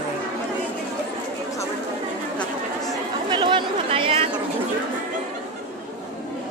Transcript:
Aku melu anu Hatayan.